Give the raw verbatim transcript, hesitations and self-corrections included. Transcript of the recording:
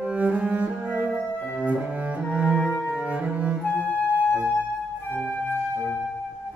(no speech)